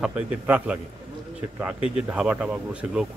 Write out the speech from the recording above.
সাপ্লাইতে truck লাগে, সে ট্রাকে যে ঢাবা টাবাগুলো সেগুলো।